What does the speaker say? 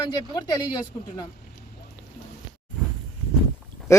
అని చెప్పి కూడా తెలియజేసుకుంటున్నాం.